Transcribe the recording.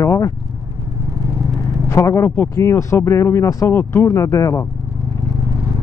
Falar agora um pouquinho sobre a iluminação noturna dela.